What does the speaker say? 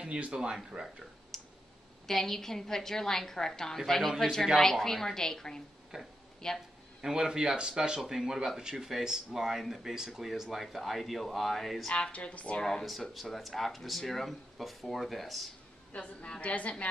Can use the line corrector. Then you can put your line correct on. Then you put If I don't use the your night cream galvanic. or day cream. Okay. Yep. And what if you have special thing? What about the Tru Face line that basically is like the ideal eyes? After the serum. Or all this? So that's after the serum, before this. Doesn't matter. Doesn't matter.